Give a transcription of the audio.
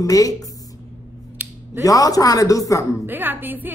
Mix. Y'all trying to do something. They got these.